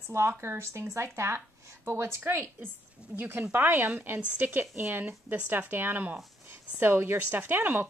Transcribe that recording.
Lockers, things like that. But what's great is you can buy them and stick it in the stuffed animal. So your stuffed animal